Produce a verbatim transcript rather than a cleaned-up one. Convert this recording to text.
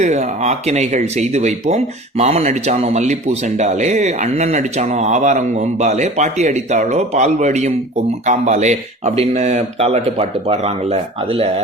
ஆக்கினைகள் செய்து வைப்போம். மாமன் அடிச்சானோ மல்லிப்பூ செண்டாலே, அண்ணன் அடிச்சானோ ஆவாரங்கொம்பாலே, பாட்டி அடித்தாலோ பால்வடியும் காம்பாலே அப்படின்னு தாலாட்டு பாட்டு பாடுறாங்கல்ல, அதுல.